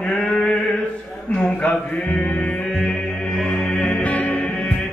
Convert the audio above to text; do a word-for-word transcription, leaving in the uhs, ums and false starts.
Nunca vi.